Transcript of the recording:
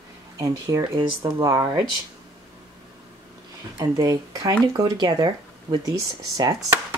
And here is the large. And they kind of go together with these sets.